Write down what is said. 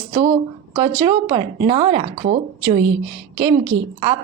વસ્તુઓ, કચરો પણ ન રાખવો જોઈએ, કેમ કે.